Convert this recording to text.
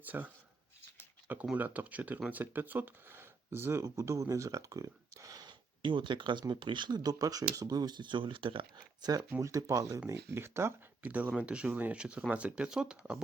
Акумулятор 14500 з вбудованою зарядкою. І от якраз ми прийшли до першої особливості цього ліхтаря. Це мультипаливний ліхтар під елементи живлення 14500 або